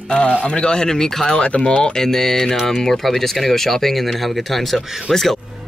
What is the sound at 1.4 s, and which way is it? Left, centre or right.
Speech, left.